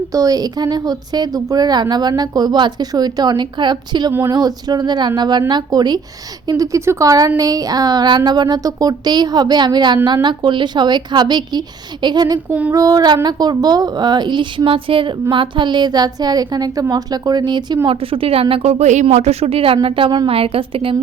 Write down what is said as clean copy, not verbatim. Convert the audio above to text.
তো এখানে হচ্ছে দুপুরে রান্নাবান্না করব। আজকে শরীরটা অনেক খারাপ ছিল, মনে হচ্ছিল না যে রান্নাবান্না করি, কিন্তু কিছু করার নেই, রান্নাবান্না তো করতেই হবে। আমি রান্না না করলে সবাই খাবে কি? এখানে কুমড়ো রান্না করব, ইলিশ মাছের মাথা লেজ আছে, আর এখানে একটা মশলা করে নিয়েছি, মটরশুঁটি রান্না করব। এই মটরশুঁটি রান্নাটা আমার মায়ের কাছ থেকে আমি